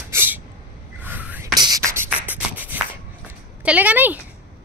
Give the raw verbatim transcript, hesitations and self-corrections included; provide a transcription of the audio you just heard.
चलेगा नहीं?